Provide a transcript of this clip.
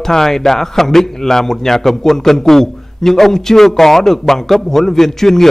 Thai đã khẳng định là một nhà cầm quân cần cù, nhưng ông chưa có được bằng cấp huấn luyện viên chuyên nghiệp.